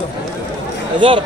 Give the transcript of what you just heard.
Azhar.